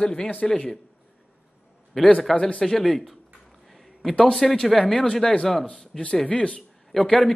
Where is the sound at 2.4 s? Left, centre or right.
Left.